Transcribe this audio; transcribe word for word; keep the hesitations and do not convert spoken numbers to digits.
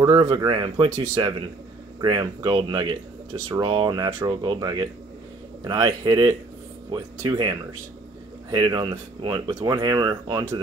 Quarter of a gram, point two seven gram gold nugget, just a raw natural gold nugget. And I hit it with two hammers. I hit it on the one with one hammer onto the